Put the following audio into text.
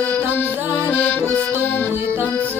Этом зале пустом мы танцуем.